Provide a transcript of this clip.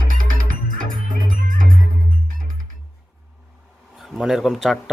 মানে এরকম চারটা।